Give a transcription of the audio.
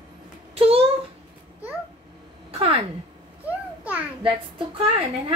Two. Con. That's toucan. And